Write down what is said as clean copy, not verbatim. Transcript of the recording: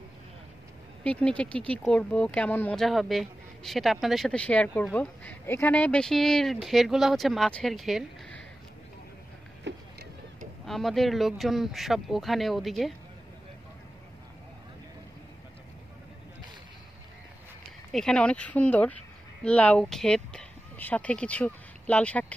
পিকনিকে কি কি করব, কেমন মজা হবে সেটা আপনাদের সাথে শেয়ার করব। এখানে বেশি ঘেরগুলো হচ্ছে মাছের ঘের। আমাদের লোকজন সব ওখানে ওদিকে। এখানে অনেক সুন্দর লাউ ক্ষেত, সাথে কিছু লাল শাক।